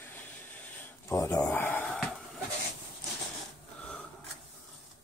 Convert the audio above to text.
But